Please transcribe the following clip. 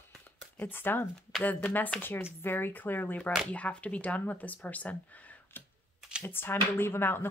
It's done. The message here is very clear, Libra. You have to be done with this person. It's time to leave them out in the